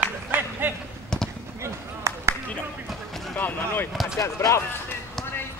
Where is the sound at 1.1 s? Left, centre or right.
Centre.